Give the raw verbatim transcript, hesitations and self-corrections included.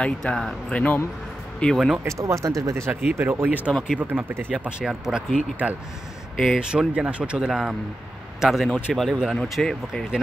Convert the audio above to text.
Gaita Renom. Y bueno, he estado bastantes veces aquí, pero hoy he estado aquí porque me apetecía pasear por aquí y tal. Eh, son ya las ocho de la tarde-noche, ¿vale? O de la noche, porque es de